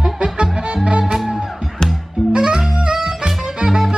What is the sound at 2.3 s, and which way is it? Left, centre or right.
Music, right.